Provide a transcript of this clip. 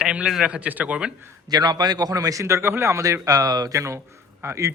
Timeline রাখার চেষ্টা করবেন, যেন আপনাদের কখনো মেশিন দরকার হলে আমাদের যেন।